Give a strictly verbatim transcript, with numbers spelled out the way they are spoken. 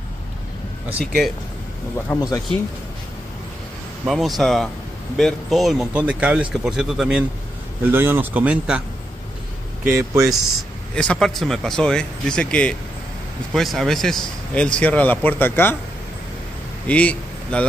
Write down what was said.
Así que nos bajamos de aquí. Vamos a ver todo el montón de cables que, por cierto, también el dueño nos comenta que pues esa parte se me pasó, ¿eh? Dice que después a veces él cierra la puerta acá y la